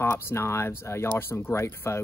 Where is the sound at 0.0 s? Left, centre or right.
Left.